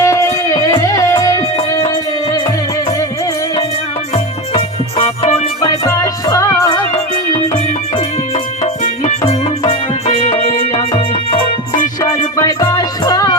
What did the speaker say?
আপন বাইবা সব দিছি তোমারে, আমি বিশ্বাস বাইবা।